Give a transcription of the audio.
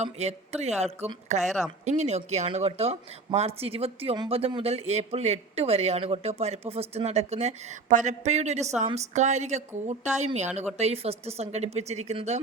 എത്രയാൾക്കും കയറാം. ഇങ്ങനെയൊക്കെയാണ് കേട്ടോ. മാർച്ച് 29 മുതൽ ഏപ്രിൽ 8 വരെയാണ് കേട്ടോ പരപ്പ ഫെസ്റ്റ് നടക്കുന്നത്. പരപ്പയുടെ ഒരു സാംസ്കാരിക കൂട്ടായ്മയാണ് കേട്ടോ ഈ ഫെസ്റ്റ് സംഘടിപ്പിച്ചിരിക്കുന്നത്.